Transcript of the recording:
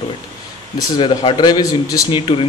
To it. This is where the hard drive is. You just need to